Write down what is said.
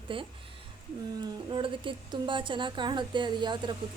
ನೋಡೋದಕ್ಕೆ ತುಂಬ ಚೆನ್ನಾಗಿ ಕಾಣುತ್ತೆ. ಅದು ಯಾವ ಥರ.